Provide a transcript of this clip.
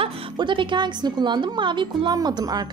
Burada peki hangisini kullandım? Mavi kullanmadım arkadaşlar.